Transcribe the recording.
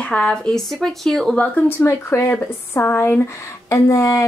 Have a super cute welcome to my crib sign, and then